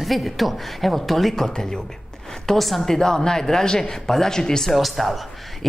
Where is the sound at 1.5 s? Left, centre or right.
Left.